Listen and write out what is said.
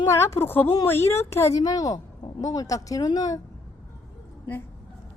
정말 앞으로 거북목 이렇게 하지 말고 목을 딱 뒤로 넣어요. 네.